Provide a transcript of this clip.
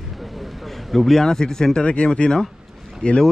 ලුබ්ලියානා සිටි සෙන්ටර් එකේම තියෙනවා. එළවලු.